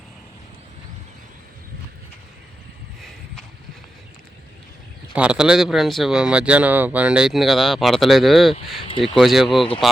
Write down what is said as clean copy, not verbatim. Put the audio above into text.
పడతలేదు ఫ్రెండ్స్, మధ్యాహ్నం 12 అవుతుంది కదా, పడతలేదు. ఎక్కువసేపు.